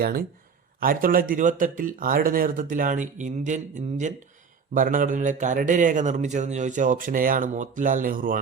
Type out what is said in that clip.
ആണ്. 1928-ൽ ആരുടെ നേതൃത്വത്തിലാണ് ഇന്ത്യൻ ഭരണഘടനയുടെ കരട് രേഖ നിർമ്മിച്ചതെന്ന് ചോദിച്ചാൽ ഓപ്ഷൻ എ ആണ്, മോത്തിലാൽ നെഹ്റു ആണ്.